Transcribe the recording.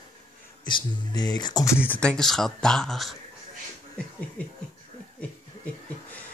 Is niks. Kom niet te denken, schat. Dag.